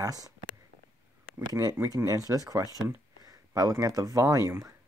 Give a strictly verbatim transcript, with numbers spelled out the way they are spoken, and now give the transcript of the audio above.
We can, we can answer this question by looking at the volume.